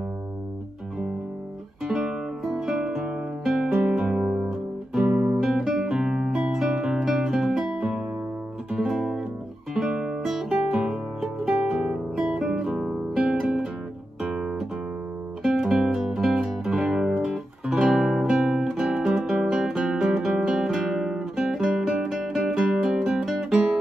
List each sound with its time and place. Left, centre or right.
1.9 s music: centre
3.4 s guitar: centre
3.8 s music: centre
4.5 s guitar: centre
6.4 s music: centre
9.9 s music: right
11.8 s guitar: centre
13.1 s music: right
14.3 s guitar: centre
15.4 s music: centre
18.3 s guitar: centre